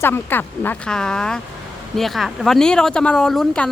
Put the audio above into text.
จำกัดนะคะ เนี่ยค่ะ วันนี้เราจะมารอลุ้นกัน